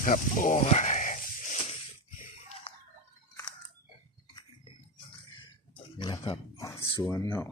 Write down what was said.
ครับ โอ้ย นี่แหละครับ สวนเนาะ